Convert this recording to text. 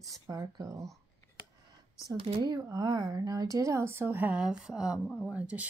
Sparkle. So there you are. Now I did also have, I wanted to